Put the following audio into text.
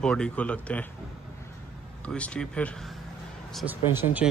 Body को लगते हैं, तो इसलिए फिर सस्पेंशन चेंज।